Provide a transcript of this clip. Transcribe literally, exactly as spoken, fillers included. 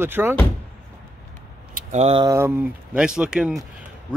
The trunk. Um, nice looking.